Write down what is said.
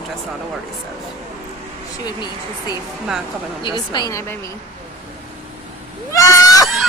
Just now, don't worry yourself. She with me, she's safe. Man coming home You can spend night by me.